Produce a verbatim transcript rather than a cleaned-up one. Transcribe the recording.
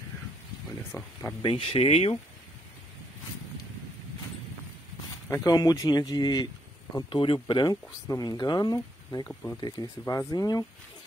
Olha só, tá bem cheio. Aqui é uma mudinha de antúrio branco, se não me engano, né, que eu plantei aqui nesse vasinho.